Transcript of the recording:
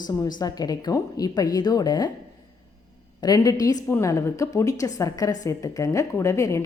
முழுசாக கிடைக்கும். இப்போ இதோட 2 டீஸ்பூன் அளவுக்கு பொடிச்ச சர்க்கரை சேர்த்துக்கங்க. கூடவே 2